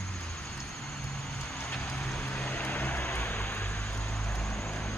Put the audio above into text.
(no speech)